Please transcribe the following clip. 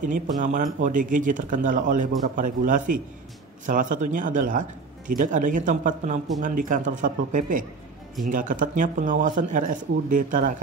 Ini pengamanan ODGJ terkendala oleh beberapa regulasi. Salah satunya adalah tidak adanya tempat penampungan di kantor Satpol PP, hingga ketatnya pengawasan RSUD Tarakan.